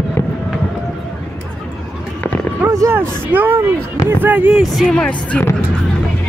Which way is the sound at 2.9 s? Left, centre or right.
Right.